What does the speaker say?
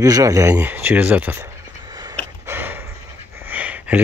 Бежали они через этот.